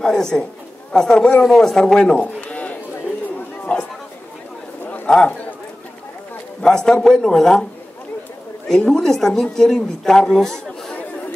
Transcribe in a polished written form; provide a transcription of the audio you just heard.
Parece? ¿Va a estar bueno o no va a estar bueno? Ah, va a estar bueno, ¿verdad? El lunes también quiero invitarlos.